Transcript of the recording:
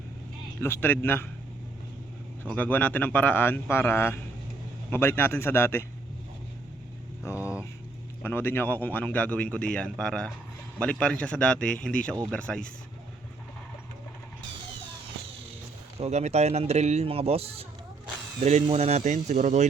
Loose thread na. So gagawa natin ng paraan para mabalik natin sa dati. So panoodin niyo ako kung anong gagawin ko diyan para balik pa rin siya sa dati, hindi siya oversize. So gamit tayo ng drill mga boss. Drillin muna natin, siguraduhin.